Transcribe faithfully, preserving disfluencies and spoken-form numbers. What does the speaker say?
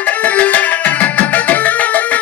(no speech)